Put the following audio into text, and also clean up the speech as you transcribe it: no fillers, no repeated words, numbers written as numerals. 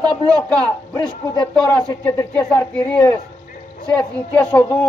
Τα μπλόκα βρίσκονται τώρα σε κεντρικές αρτηρίες, σε εθνικές οδούς.